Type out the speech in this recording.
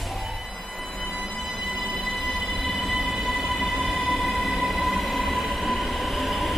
(no speech)